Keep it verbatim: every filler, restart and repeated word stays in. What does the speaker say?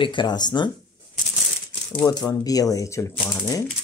Прекрасно. Вот вам белые тюльпаны.